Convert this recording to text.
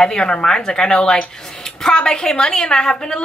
Heavy on our minds. Like I know, like Prod by K Money and I have been a